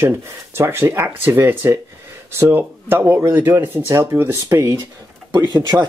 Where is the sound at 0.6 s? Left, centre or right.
Right.